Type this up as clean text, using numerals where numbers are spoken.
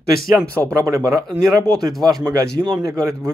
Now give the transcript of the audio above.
То есть я написал проблему, не работает ваш магазин, он мне говорит, вы